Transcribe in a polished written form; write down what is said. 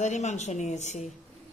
মাংস নিয়েছি।